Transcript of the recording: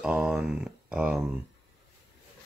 On.